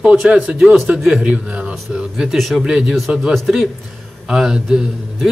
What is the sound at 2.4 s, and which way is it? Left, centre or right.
Speech, centre.